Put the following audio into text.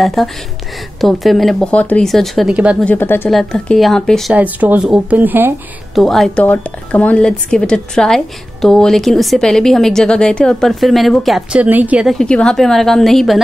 था। तो फिर मैंने बहुत रिसर्च करने के बाद मुझे पता चला था कि यहाँ पे शायद स्टोर्स ओपन है, तो I thought come on let's give it a try. तो लेकिन उससे पहले भी हम एक जगह गए थे और पर फिर मैंने वो कैप्चर नहीं किया था क्योंकि वहाँ पे हमारा काम नहीं बना।